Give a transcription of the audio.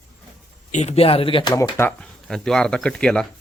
एक बॅरेल घेतला मोठा आणि तो अर्धा कट केला.